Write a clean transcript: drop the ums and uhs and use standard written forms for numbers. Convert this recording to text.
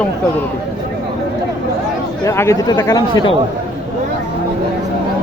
চমৎকার গরুটি। এর আগে যেটা দেখালাম সেটাও।